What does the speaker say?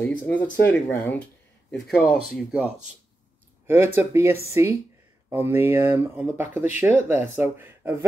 And as I turn it round, of course, you've got Hertha BSC on the back of the shirt there. So a